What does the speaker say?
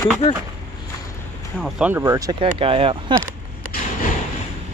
Cougar? Oh, Thunderbird, check that guy out.